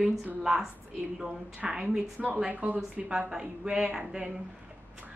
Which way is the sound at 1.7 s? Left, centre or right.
Centre.